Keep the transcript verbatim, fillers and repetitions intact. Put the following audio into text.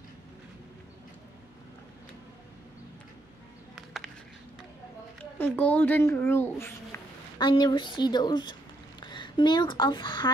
Golden rules. I never see those. Milk of.